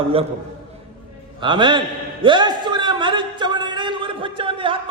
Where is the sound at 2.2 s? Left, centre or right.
Centre.